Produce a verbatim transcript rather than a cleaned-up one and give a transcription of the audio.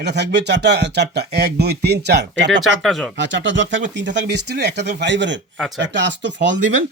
এটা থাকবে চারটা, চারটা, এক দুই তিন চার। এটা চারটা জগ। হ্যাঁ, চারটা জগ থাকবে, তিনটা থাকবে স্টিলের, একটা থাকবে ফাইবারের। আচ্ছা। একটা আস্ত ফল দিবেন।